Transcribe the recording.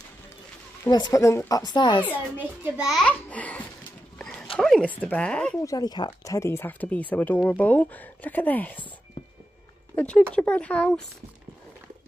I'm going to put them upstairs. Hello, Mr. Bear. Hi, Mr. Bear. All Jellycat teddies have to be so adorable. Look at this. The gingerbread house.